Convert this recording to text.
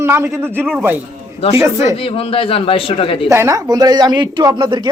নামই কিন্তু জিল্লুর ভাই, ঠিক আছে? যদি ফোন দেয় যান 2200 টাকা দিয়ে। তাই না বন্ধুরা? এই আমি একটু আপনাদেরকে।